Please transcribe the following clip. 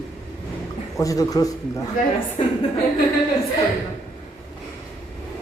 어쨌든 그렇습니다. 네. 감사합니다.